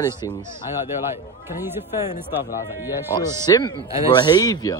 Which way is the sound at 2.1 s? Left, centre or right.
Left.